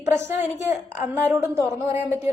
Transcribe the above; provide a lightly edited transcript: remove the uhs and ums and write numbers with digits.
പ്രശ്നം എനിക്ക് അന്നാരോടും തുറന്നു പറയാൻ പറ്റിയ.